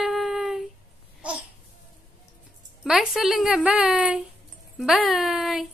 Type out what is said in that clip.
பாய் சொல்லுங்க. பாய் பாய்.